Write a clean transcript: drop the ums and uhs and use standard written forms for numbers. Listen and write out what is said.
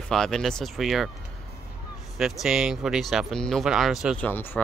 5, and this is for your 1547 Northern Ireland Zone.